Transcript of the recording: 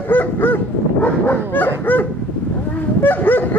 (no speech)